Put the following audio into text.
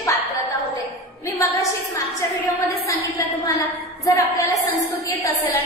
पात्रता होते. मी मगाशीच मागच्या व्हिडिओमध्ये सांगितलं तुम्हाला, जर आपल्याला संस्कृत येत असेल.